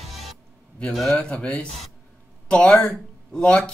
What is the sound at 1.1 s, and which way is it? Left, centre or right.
Speech, centre.